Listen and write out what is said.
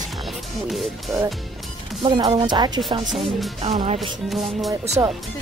Kind of weird, but I'm looking at other ones. I actually found some Allen Iversons along the way. What's up?